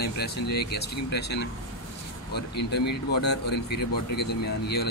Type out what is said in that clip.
Impression जो है gastric impression है, और इंटरमीडिएट बॉर्डर और इंफीरियर बॉर्डर के दरमियान ये वाला।